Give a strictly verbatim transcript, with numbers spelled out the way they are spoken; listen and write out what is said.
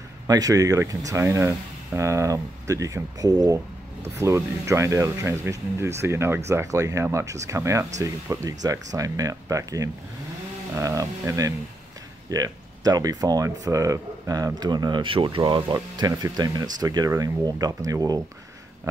Make sure you've got a container um, that you can pour the fluid that you've drained out of the transmission into, so you know exactly how much has come out, so you can put the exact same amount back in. Um, and then, yeah, that'll be fine for um, doing a short drive, like ten or fifteen minutes to get everything warmed up in the oil.